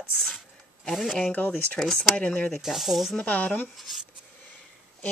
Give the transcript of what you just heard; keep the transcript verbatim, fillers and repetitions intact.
At an angle. These trays slide in there. They've got holes in the bottom.